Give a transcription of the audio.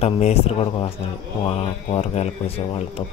మేస్త్రి కూడా కోస్తున్నాడు. కూరగాయలు కోసే వాళ్ళతో.